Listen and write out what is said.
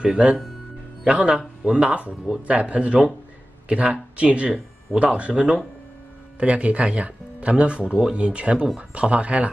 水温。然后呢，我们把腐竹在盆子中给它静置5到10分钟。大家可以看一下，咱们的腐竹已经全部泡发开了。